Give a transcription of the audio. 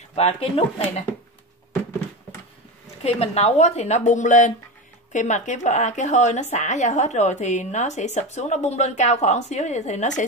Và cái nút này nè, khi mình nấu thì nó bung lên, khi mà cái hơi nó xả ra hết rồi thì nó sẽ sụp xuống, nó bung lên cao khoảng xíu thì nó sẽ.